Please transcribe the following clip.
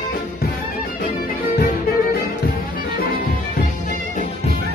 (no speech)